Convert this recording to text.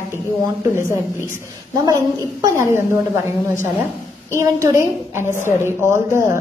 You want to listen it, please. നമ്മൾ ഇപ്പം ഞാനിത് എന്തുകൊണ്ട് പറയുന്നു എന്ന് വെച്ചാൽ, even today and yesterday all the